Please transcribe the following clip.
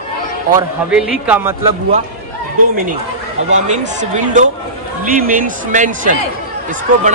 और हवेली का मतलब हुआ दो मीनिंग, हवा मीन्स विंडो, ली मीन्स मेंशन। इसको बना।